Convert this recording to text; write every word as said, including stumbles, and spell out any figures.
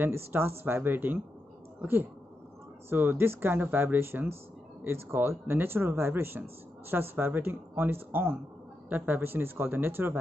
Then it starts vibrating. Okay, so this kind of vibrations is called the natural vibrations. Starts vibrating on its own. That vibration is called the natural.